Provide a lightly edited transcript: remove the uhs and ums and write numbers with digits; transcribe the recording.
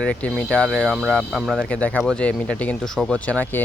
একটি মিটার আমরা আপনাদেরকে দেখাবো যে মিটারটি কিন্তু শো করছে না।